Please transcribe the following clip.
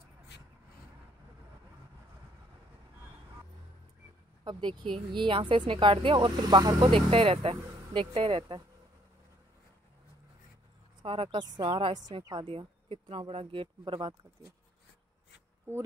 अब देखिए ये यहाँ से इसने काट दिया और फिर बाहर को देखता ही रहता है, देखता ही रहता है। सारा का सारा इसने खा दिया, कितना बड़ा गेट बर्बाद कर दिया पूरी।